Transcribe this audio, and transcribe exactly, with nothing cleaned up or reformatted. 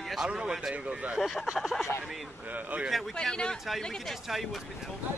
I don't know what the angles are. I mean, we Yeah, okay. But can't we can't really you know, tell you. We can look at this. just tell you what's been told to